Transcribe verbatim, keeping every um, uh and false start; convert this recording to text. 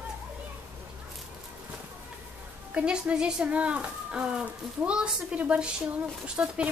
Конечно, здесь она э, волосы переборщила, ну, что-то переборщила.